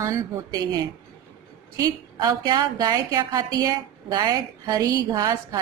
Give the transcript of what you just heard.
होते हैं। ठीक, अब क्या गाय क्या खाती है? गाय हरी घास।